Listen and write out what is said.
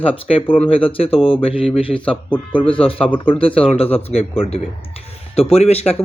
Subscribe পূরণ হয়ে যাচ্ছে, তো বেশি বেশি সাপোর্ট করবে, সাপোর্ট করে চ্যানেলটা সাবস্ক্রাইব করে দেবে। তো পরিবেশ কাকে?